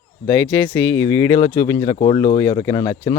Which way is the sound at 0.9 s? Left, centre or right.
Centre.